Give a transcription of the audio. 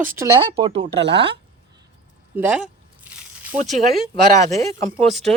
கம்போஸ்டில் போட்டு விட்டுறலாம். இந்த பூச்சிகள் வராது. கம்போஸ்ட்டு.